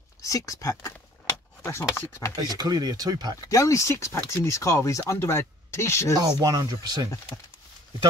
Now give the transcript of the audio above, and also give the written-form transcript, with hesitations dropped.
Six pack. That's not a six pack, is it? It's clearly a two pack. The only six packs in this car is under our t-shirts. Oh, 100%. It